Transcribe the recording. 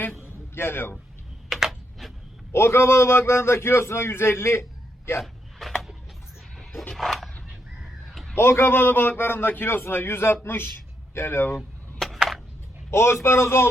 Gel yavrum. O kabalı balıkların da kilosuna 150. Gel. O kabalı balıkların da kilosuna 160. Gel yavrum. O ısparoz.